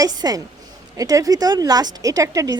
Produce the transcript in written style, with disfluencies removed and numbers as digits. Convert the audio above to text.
Same. এটার ভিতর last এটা একটা ডিজাইন।